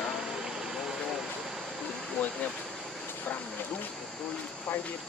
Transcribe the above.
មួយគ្នា5នាក់ នោះអង្គុយបាយទៀត។